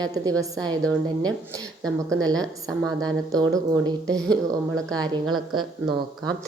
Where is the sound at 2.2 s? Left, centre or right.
Centre.